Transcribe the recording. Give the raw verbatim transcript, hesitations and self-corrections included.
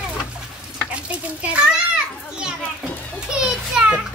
ចាំតិចខ្ញុំកែ